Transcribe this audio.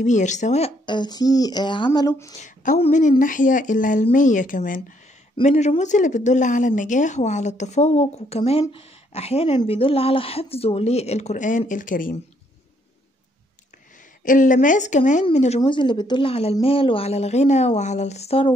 كبير سواء في عمله أو من الناحية العلمية كمان. من الرموز اللي بتدل على النجاح وعلى التفوق، وكمان أحيانا بيدل على حفظه للقرآن الكريم. الماس كمان من الرموز اللي بتدل على المال وعلى الغنى وعلى الثروة.